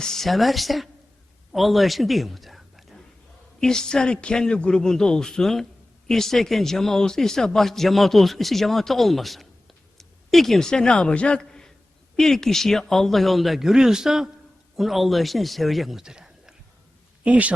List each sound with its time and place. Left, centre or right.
0.0 s a man's voice: centre